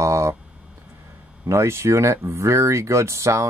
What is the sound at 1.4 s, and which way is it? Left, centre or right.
Speech, right.